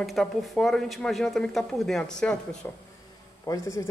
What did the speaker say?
Que tá por fora, a gente imagina também que tá por dentro, certo, pessoal? Pode ter certeza.